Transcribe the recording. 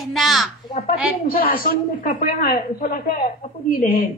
Hna. Ncallah son kapri, ncallah afud yelhan.